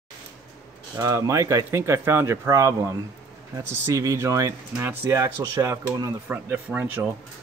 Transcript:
Mike, I think I found your problem. That's a CV joint, and that's the axle shaft going on the front differential.